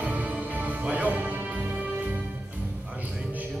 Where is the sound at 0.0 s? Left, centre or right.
Right.